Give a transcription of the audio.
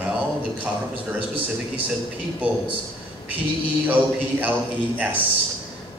Well, the covenant was very specific. He said peoples. P-E-O-P-L-E-S.